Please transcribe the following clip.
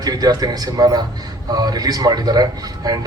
ವಿದ್ಯಾರ್ಥಿನಿ ಸಿನಿಮಾನ ರಿಲೀಸ್ ಮಾಡಿದ್ದಾರೆ. ಆ್ಯಂಡ್.